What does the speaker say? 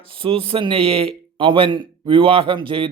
സൂസന്നയെ അവൻ വിവാഹം ചെയ്തു.